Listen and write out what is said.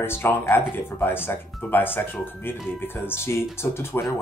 Strong advocate for the bisexual community, because she took to Twitter.